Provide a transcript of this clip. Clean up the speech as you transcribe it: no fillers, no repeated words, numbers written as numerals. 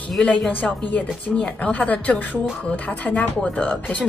体育类院校毕业的经验，然后他的证书和他参加过的培训。